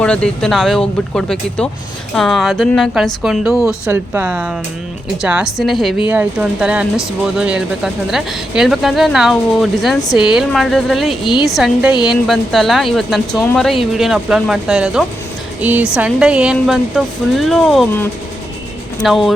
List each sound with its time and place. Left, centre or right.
0.0 s speech: centre